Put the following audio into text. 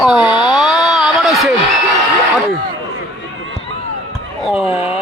আবারও সেভ।